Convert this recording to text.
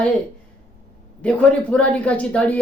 आहे. देखोनी पुराणिकाची दाढी.